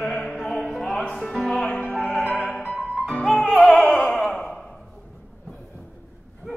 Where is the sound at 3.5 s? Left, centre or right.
Centre.